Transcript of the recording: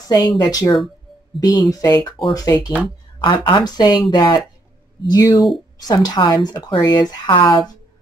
Saying that you're being fake or faking. I'm saying that you sometimes, Aquarius, have